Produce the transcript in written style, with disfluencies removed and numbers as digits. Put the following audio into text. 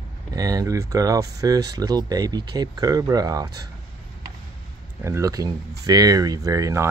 And we've got our first little baby Cape Cobra out and looking very, very nice.